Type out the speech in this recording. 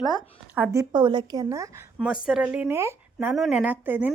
ಆ ದೀಪ ಅವಲಕ್ಕಿಯನ್ನು ಮೊಸರಲ್ಲಿನೇ ನಾನು ನೆನಾಕ್ತಾಯಿದ್ದೀನಿ.